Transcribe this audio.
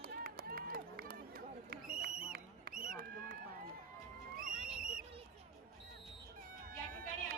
या ठिकाणी.